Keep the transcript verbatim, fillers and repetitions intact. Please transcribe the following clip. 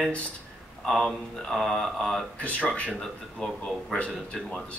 Against um, uh, uh, construction that the local residents didn't want to see.